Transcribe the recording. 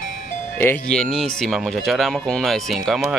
Es llenísima, muchachos. Ahora vamos con uno de 5. Vamos a